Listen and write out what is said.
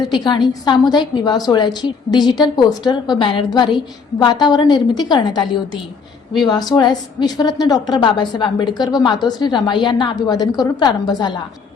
ठिकाणी सामुदायिक विवाह सोहळ्याची डिजिटल पोस्टर व बॅनरद्वारे वातावरण निर्मिती करण्यात आली होती. विवाह सोहळ्यास विश्वरत्न डॉक्टर बाबासाहेब आंबेडकर व मातोश्री रमाई यांना अभिवादन करून प्रारंभ झाला.